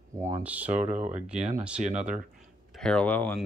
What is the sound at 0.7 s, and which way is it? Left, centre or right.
Speech, right.